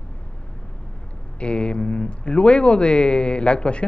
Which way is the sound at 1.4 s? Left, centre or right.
Left.